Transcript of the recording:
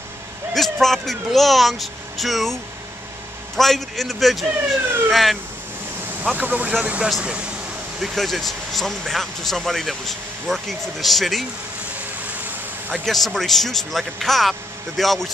This property belongs to private individuals. And how come nobody's out investigating? Because it's something that happened to somebody that was working for the city? I guess somebody shoots me like a cop that they always